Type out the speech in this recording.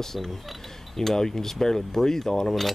And you know, you can just barely breathe on them, and